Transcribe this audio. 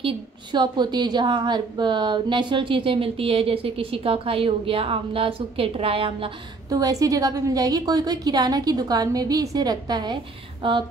की शॉप होती है जहाँ हर नेचुरल चीज़ें मिलती है, जैसे कि शिकाकाई हो गया, आंवला, सूखे ड्राई आंवला, तो वैसी जगह पे मिल जाएगी। कोई कोई किराना की दुकान में भी इसे रखता है।